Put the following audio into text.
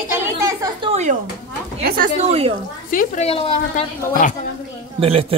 Carlita, eso es tuyo. Eso es tuyo. Sí, pero ya lo voy a sacar, lo voy a pagar. Del este.